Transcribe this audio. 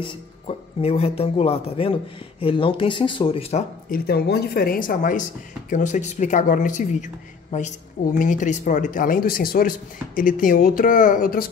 Meio retangular, tá vendo? Ele não tem sensores, tá? Ele tem alguma diferença a mais que eu não sei te explicar agora nesse vídeo. Mas o Mini 3 Pro, ele, além dos sensores, ele tem outras